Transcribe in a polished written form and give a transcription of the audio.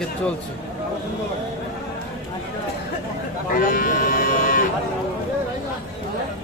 চলছে।